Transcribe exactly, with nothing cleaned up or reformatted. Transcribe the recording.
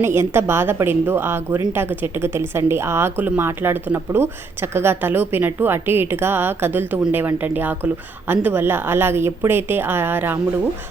ఎంత బాధపడిందో ఆ గోరింటాకు చెట్టుకు తెలుసండి. ఆ ఆకులు మాట్లాడుతున్నప్పుడు చక్కగా తలూపినట్టు అటు ఇటుగా కదులుతూ ఉండేవంటండి ఆకులు. అందువల్ల అలాగ ఎప్పుడైతే ఆ రాముడు.